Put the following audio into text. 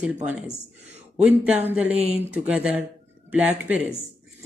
Ponies went down the lane to gather blackberries.